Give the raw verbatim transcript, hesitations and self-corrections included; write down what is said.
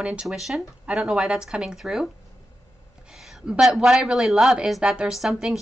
Intuition. I don't know why that's coming through. But what I really love is that there's something